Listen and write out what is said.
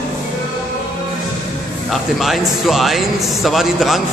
Nach dem 1:1, da war die Drang.